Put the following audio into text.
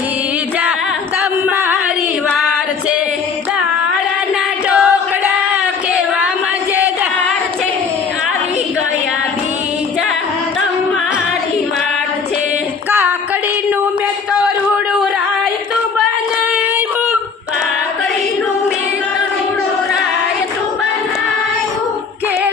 બીજા તમારી વાર છે. દાળના ઢોકળા કેવા મજેદાર છે. આવી ગયા બીજા તમારી વાત છે. કાકડીનું મેં તો રૂડું રાયતું બનાવ્યું. કાકડીનું મેં તો રૂડું રાયતું બનાવ્યું.